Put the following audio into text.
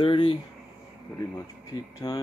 30, pretty much peak time.